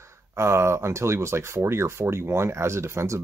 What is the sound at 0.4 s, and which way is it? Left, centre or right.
Speech, right.